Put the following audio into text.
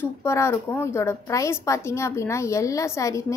சூப்பராக இருக்கும். இதோட ப்ரைஸ் பார்த்தீங்க அப்படின்னா எல்லா சாரீஸுமே.